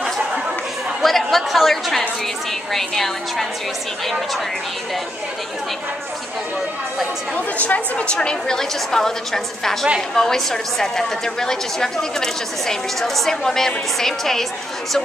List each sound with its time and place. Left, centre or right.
1.0 s chatter: centre
2.7 s a woman's voice: centre
7.5 s a woman's voice: left
8.1 s a woman's voice: centre